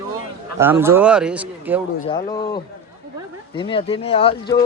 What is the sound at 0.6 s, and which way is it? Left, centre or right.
A man's voice, centre.